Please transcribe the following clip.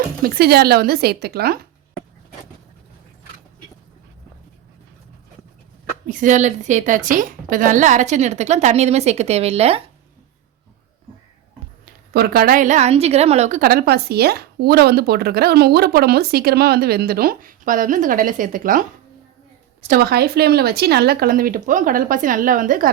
Mixie ஜாரில் வந்து சேர்த்துக்கலாம். மிக்ஸி ஜாரில் சேர்த்தாச்சு. இப்போ இது நல்லா அரைச்சி எடுத்துக்கலாம். தண்ணி எதுவுமே சேர்க்க தேவையில்லை. இப்போ ஒரு கடாயில் 5 கிராம் அளவுக்கு கடல் பாசியை ஊற வந்து போட்டிருக்கிறேன். நம்ம ஊற போடும்போது சீக்கிரமாக வந்து வெந்துடும். இப்போ அதை வந்து இந்த கடாயில் சேர்த்துக்கலாம். ஸ்டவ் ஹை ஃப்ளேமில் வச்சு நல்லா கலந்து விட்டுப்போம். கடல் பாசி நல்லா வந்து